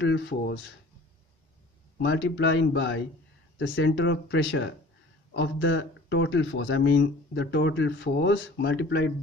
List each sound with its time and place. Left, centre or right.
0.0 s speech: left
2.0 s speech: left